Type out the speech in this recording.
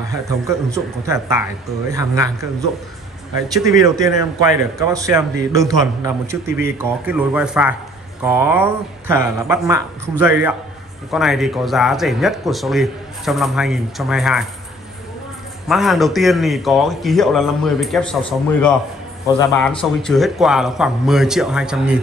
Hệ thống các ứng dụng có thể tải tới hàng ngàn các ứng dụng. Đấy, chiếc TV đầu tiên em quay để các bác xem thì đơn thuần là một chiếc TV có kết nối Wi-Fi, có thể là bắt mạng không dây đấy ạ. Con này thì có giá rẻ nhất của Sony trong năm 2022. Mã hàng đầu tiên thì có ký hiệu là 50W660G, có giá bán sau khi trừ hết quà là khoảng 10.200.000.